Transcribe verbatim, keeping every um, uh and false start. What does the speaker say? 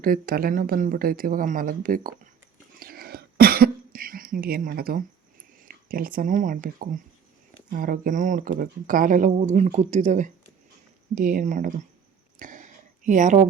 ತಲೆನೋವು ಬಂದ್ಬಿಟ್ಟೈತೆ, ಇವಾಗ ಮಲಗಬೇಕು. ಏನು ಮಾಡೋದು? ಕೆಲಸನೂ ಮಾಡಬೇಕು, ಆರೋಗ್ಯನೂ ನೋಡ್ಕೋಬೇಕು. ಕಾಲೆಲ್ಲ ಊದ್ಕೊಂಡು ಕೂತಿದ್ದಾವೆ, ಏನು ಮಾಡೋದು? ಯಾರೋ.